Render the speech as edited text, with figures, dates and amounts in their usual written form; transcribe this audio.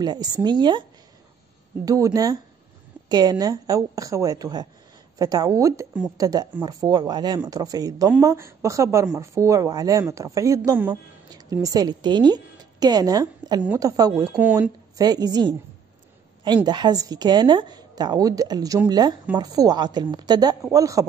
اسمية دون كان أو أخواتها، فتعود مبتدأ مرفوع وعلامة رفعه الضمة، وخبر مرفوع وعلامة رفعه الضمة. المثال الثاني: كان المتفوقون فائزين. عند حذف كان تعود الجملة مرفوعة المبتدأ والخبر.